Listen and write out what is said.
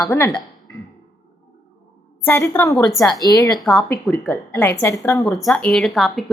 ആകുന്നുണ്ട്. ചരിത്രം കുറിച്ച 7 കാപ്പിക്കുരുക്കൾ അല്ലെ? ചരിത്രം കുറിച്ച 7.